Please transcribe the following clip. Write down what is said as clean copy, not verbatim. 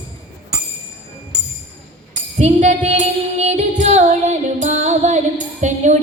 ചിന്ത തെളിഞ്ഞിത് ചോഴനുമാവനും തന്നെ.